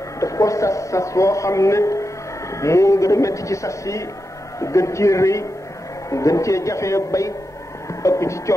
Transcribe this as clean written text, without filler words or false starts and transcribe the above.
Daf ko sas sas woo xam ne moo gën a metti ci sas yi, gën cee rëy, gën cee jafee bay, ëpp ci coono.